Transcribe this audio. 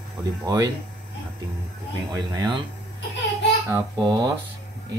Olive oil, ating cooking oil ngayon. Tapos,